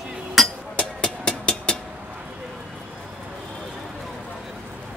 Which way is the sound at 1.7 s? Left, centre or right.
Centre.